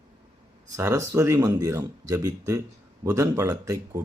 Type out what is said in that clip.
சரஸ்வதி மந்திரம் ஜபித்து புதன் பலத்தை.